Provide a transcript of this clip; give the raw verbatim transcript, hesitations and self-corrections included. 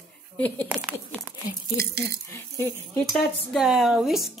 He, he touched the whiskey.